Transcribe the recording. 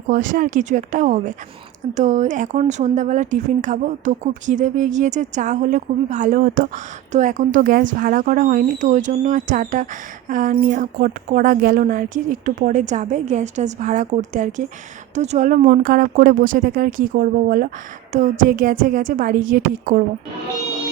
কষা আর কিছু একটা হবে। তো এখন সন্ধ্যাবেলা টিফিন খাবো, তো খুব খিদে পেয়ে গিয়েছে, চা হলে খুবই ভালো হতো। তো এখন তো গ্যাস ভাড়া করা হয়নি, তো ওই জন্য আর চাটা নিয়ে করা গেল না আর কি। একটু পরে যাবে গ্যাস ট্যাস ভাড়া করতে আর কি। তো চলো, মন খারাপ করে বসে থেকে আর কী করবো বলো। তো যে গেছে গেছে, বাড়ি গিয়ে ঠিক করবো।